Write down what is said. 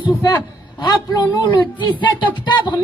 Souffert. Rappelons-nous le 17 octobre.